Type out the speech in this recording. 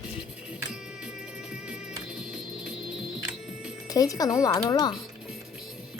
게이지가 너무 안 올라.